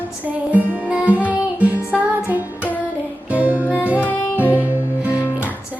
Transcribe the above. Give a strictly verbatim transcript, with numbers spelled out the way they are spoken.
จะยังไง เสาร์อาทิตย์อยู่ด้วยกันไหม อยากจะ